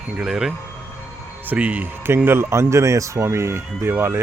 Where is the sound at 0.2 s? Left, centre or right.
Centre.